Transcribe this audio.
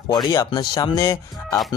পরেই আপনার সামনে আপনার।